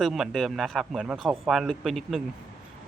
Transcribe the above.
ซึมเหมือนเดิมนะครับ เหมือนมันคอควานลึกไปนิดนึง